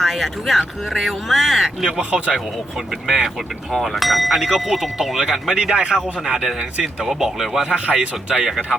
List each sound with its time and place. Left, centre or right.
0.0 s speech: centre
1.9 s speech: right
3.7 s speech: centre
5.5 s speech: centre